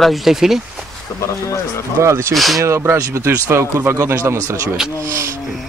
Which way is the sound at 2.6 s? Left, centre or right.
Right.